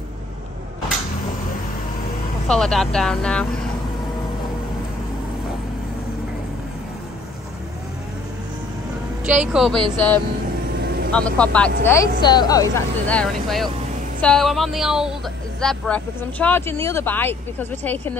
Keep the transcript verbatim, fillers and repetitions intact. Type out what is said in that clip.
I'll follow Dad down now. Jacob is um, on the quad bike today, so, oh, he's actually there on his way up. So I'm on the old Zebra because I'm charging the other bike because we're taking the